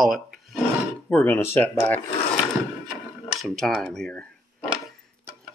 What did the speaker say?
It. We're going to set back some time here.